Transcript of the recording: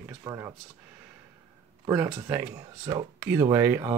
because burnout's a thing. So either way,